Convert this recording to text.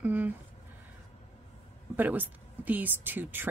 But it was these two